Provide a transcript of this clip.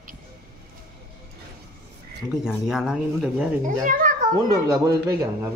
Udah jangan dihalangin, udah biarin. Jangan. Mundur, nggak boleh dipegang. Nggak.